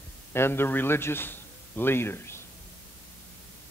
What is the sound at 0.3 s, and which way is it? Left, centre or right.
A man's voice, left.